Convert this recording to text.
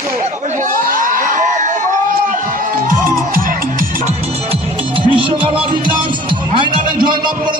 Vishwakarma builders ফাইনালে জয়লাভ করে।